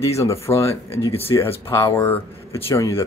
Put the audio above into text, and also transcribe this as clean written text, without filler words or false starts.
LEDs on the front, and you can see it has power. It's showing you that.